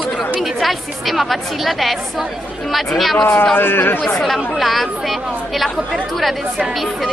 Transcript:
Quindi già il sistema vacilla adesso, immaginiamoci dopo con due sole ambulanze e la copertura del servizio.